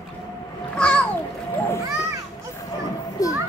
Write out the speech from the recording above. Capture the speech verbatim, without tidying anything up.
Oh!